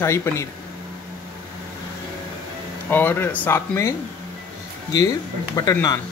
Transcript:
शाही पनीर और साथ में ये बटर नान।